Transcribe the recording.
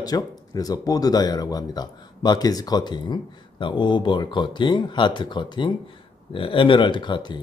그래서 보드 다이아라고 합니다. Marquise cutting, oval cutting, heart cutting, emerald cutting.